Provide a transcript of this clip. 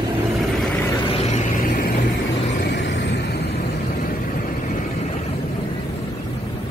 (no speech)